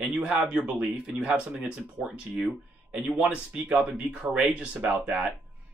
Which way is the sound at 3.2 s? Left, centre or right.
Right.